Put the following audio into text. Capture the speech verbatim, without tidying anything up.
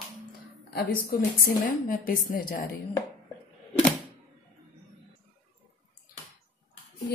अब इसको मिक्सी में मैं पीसने जा रही हूँ।